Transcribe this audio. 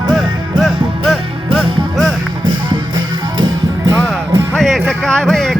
พระเอกสกาย พระเอก